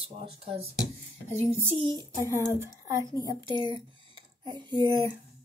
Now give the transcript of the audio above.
Wash because, as you can see, I have acne up there, right here.